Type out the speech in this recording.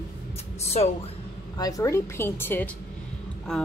So I've already painted.